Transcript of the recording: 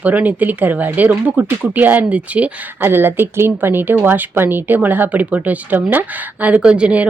போகிறோம். நெத்திலி கருவாடு ரொம்ப குட்டி குட்டியாக இருந்துச்சு. அது எல்லாத்தையும் க்ளீன் பண்ணிவிட்டு வாஷ் பண்ணிவிட்டு மிளகா பொடி போட்டு வச்சிட்டோம்னா அது கொஞ்சம் நேரம்.